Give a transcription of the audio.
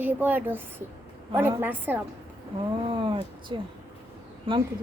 পরে ধরছি, অনেক মারছিলাম। ও আচ্ছা, নাম কি?